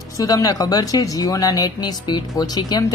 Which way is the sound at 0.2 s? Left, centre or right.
Left.